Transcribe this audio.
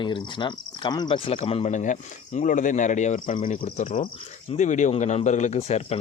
இருந்துச்சுன்னா கமெண்ட் பாக்ஸில் கமெண்ட் பண்ணுங்கள். உங்களோடதே நேரடியாக விற்பனை பண்ணி கொடுத்துட்றோம். இந்த வீடியோ உங்கள் நண்பர்களுக்கு ஷேர் பண்ணுங்கள்.